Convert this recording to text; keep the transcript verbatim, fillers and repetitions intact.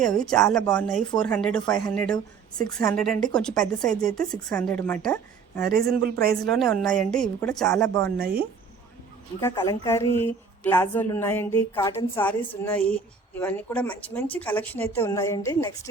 అవి చాలా బాగున్నాయి. Four hundred, five hundred, six hundred అండి. కొంచెం పెద్ద సైజ్ అయితే సిక్స్ హండ్రెడ్ అనమాట. రీజనబుల్ ప్రైస్లోనే ఉన్నాయండి. ఇవి కూడా చాలా బాగున్నాయి. ఇంకా కలంకారీ ప్లాజోలు ఉన్నాయండి, కాటన్ సారీస్ ఉన్నాయి. ఇవన్నీ కూడా మంచి మంచి కలెక్షన్ అయితే ఉన్నాయండి. నెక్స్ట్.